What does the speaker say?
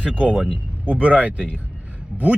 Інфіковані. Убирайте їх.